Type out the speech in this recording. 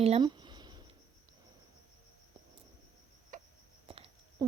নিলাম।